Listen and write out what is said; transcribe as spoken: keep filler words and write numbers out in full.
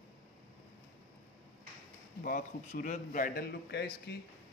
बहुत खूबसूरत bridal look है इसकी।